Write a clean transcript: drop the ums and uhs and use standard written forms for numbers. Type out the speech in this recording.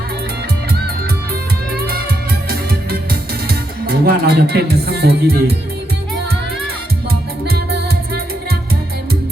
หรือว่าเราจะเต้นกันข้างบนนี่ดี บอกกันมาเบอร์ฉันรักเธอเต็ม